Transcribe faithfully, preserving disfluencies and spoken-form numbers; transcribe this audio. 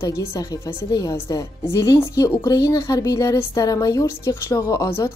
Sahifasida yozdi. Zelenskiy Ukraina harbiylari Staromayorskiy qishlog'i ozod.